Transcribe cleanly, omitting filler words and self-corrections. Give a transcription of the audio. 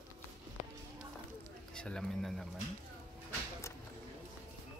Salamin na naman.